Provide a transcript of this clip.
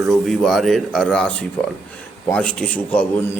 রবিবারের রাশিফল। পাঁচটি সুখবর।